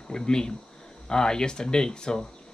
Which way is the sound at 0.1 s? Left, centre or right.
Centre.